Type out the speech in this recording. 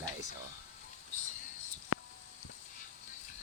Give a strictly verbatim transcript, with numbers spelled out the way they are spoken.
Guys, oh.